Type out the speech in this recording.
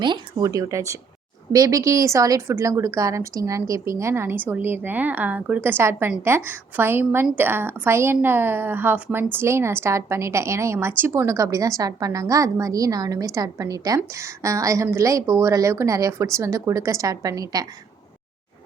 ஊட்டி விட்டாச்சு. பேபிக்கு சாலிட் ஃபுட்லாம் கொடுக்க ஆரம்பிச்சிட்டிங்களான்னு கேட்பீங்க, நானே சொல்லிடுறேன். கொடுக்க ஸ்டார்ட் பண்ணிட்டேன். 5 month 5.5 மந்த்ஸ்லேயே நான் ஸ்டார்ட் பண்ணிட்டேன். ஏன்னா என் மச்சி பொண்ணுக்கு அப்படி தான் ஸ்டார்ட் பண்ணாங்க, அது மாதிரியே நானுமே ஸ்டார்ட் பண்ணிட்டேன். அல்ஹம்துலில்லாஹ் இப்போ ஓரளவுக்கு நிறையா ஃபுட்ஸ் வந்து கொடுக்க ஸ்டார்ட் பண்ணிட்டேன்.